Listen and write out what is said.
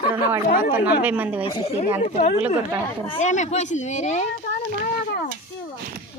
ఇక్కడ ఉన్న వాళ్ళు మొత్తం 40 మంది వైసీపీ, అందుకని గుల్ల కొట్టుకున్నారు ఫ్రెండ్స్. ఏమే పోసింది మీరే?